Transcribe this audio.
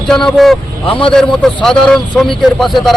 জানাবো, আমাদের মতো সাধারণ শ্রমিকের পাশে তারা।